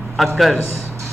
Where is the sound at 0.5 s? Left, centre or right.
Right.